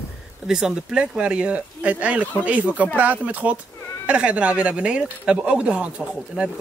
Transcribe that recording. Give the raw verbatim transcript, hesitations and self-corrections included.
Dat is dan de plek waar je uiteindelijk gewoon even kan praten met God. En dan ga je daarna weer naar beneden. We hebben ook de hand van God. En dan heb ik